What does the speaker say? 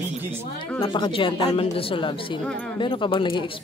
Napaka-gentleman dun sa love scene. Meron ka bang naging